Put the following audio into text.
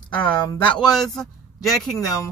That was Jada Kingdom.